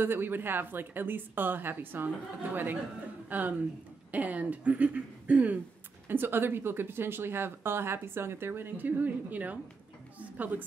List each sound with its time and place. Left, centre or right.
0.0 s a woman's voice: right
6.0 s a woman's voice: right